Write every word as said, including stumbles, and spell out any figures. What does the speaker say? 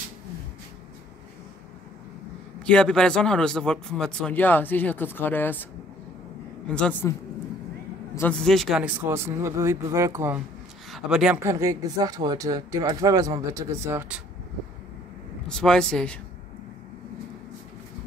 Hier, wie bei der Sonnenhaut ist eine Wolkenformation. Ja, sehe ich jetzt gerade erst. Ansonsten, ansonsten sehe ich gar nichts draußen, nur Be Bewölkung. Aber die haben keinen Regen gesagt heute. Die haben ein Sonnenwetter gesagt. Das weiß ich.